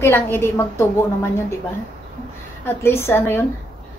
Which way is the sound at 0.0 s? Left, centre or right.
Centre.